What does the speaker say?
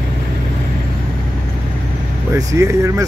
Pues sí, ayer me